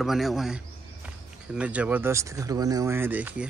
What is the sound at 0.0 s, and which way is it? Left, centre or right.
Speech, centre.